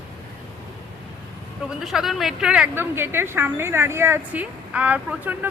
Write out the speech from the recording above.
রবীন্দ্র সদন মেট্রোর একদম গেটের সামনেই দাঁড়িয়ে আছি, আর প্রচণ্ড।